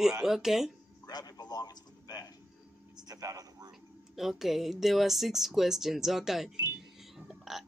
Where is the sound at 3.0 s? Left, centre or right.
Right.